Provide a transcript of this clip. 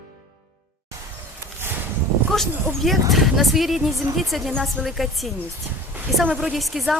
Кожен об'єкт на своїй рідній землі — це для нас велика цінність. І саме Бродівський замок.